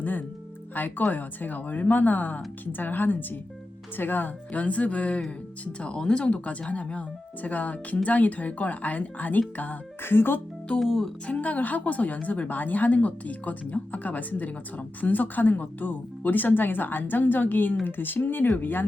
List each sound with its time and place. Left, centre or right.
0.0 s speech: left
10.0 s speech: left
10.8 s speech: centre
11.3 s speech: left